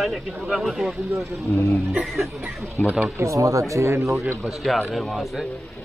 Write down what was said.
बताओ, किस्मत अच्छी है इन लोग के, बच के आ गए वहाँ से।